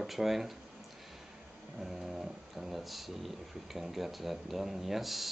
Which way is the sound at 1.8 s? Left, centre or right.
Centre.